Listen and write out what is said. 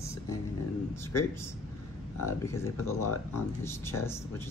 And scrapes because they put a lot on his chest, which is